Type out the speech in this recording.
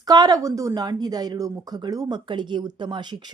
ಸಂಸ್ಕಾರ ಒಂದು ನಾಣ್ಯದ ಎರಡು ಮುಖಗಳು. ಮಕ್ಕಳಿಗೆ ಉತ್ತಮ ಶಿಕ್ಷಣ.